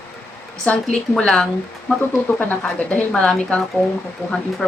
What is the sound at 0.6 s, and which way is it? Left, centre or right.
Speech, centre.